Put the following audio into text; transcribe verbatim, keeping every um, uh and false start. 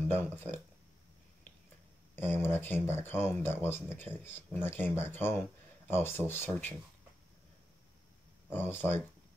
Done with it. And when I came back home, that wasn't the case. When I came back home, I was still searching. I was like,